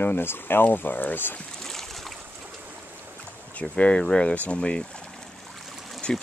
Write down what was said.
Known as alvars, which are very rare. There's only 2